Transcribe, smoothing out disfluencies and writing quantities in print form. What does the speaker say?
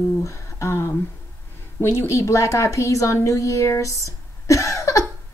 When you eat black eyed peas on New Year's.